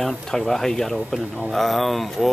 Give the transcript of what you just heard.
Talk about how you got open and all that. Well,